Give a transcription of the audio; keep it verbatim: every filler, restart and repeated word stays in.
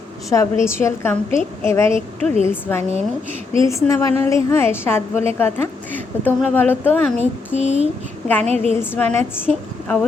সব ritual complete, এবার একটু রিলস বানিয়ে নিই। রিলস না বানালে হয়, স্বাদ বলে কথা। তো তোমরা বলো তো আমি কি গানের রিলস বানাচ্ছি? অবশ্যই।